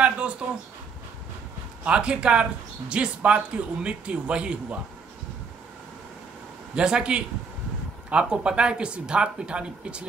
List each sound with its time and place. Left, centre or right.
0.4 s a sound: right
1.9 s speech: right
6.7 s speech: centre